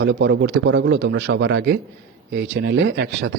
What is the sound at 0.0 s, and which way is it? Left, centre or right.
Speech, right.